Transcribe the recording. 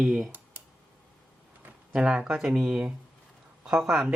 ในไลน์ก็จะมี ข้อความ